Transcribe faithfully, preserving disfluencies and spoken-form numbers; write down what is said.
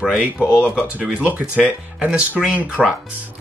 Break, but all I've got to do is look at it and the screen cracks.